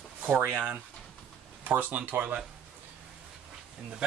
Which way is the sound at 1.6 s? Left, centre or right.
Right.